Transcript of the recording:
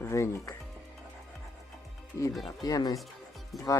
Wynik. I drapiemy. 2.